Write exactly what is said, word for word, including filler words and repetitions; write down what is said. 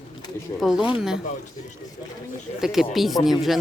Полонне. Таке пізнє вже.